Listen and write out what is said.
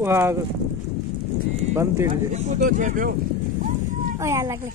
ها بند ٿي.